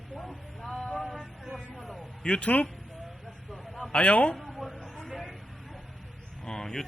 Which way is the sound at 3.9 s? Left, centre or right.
Left.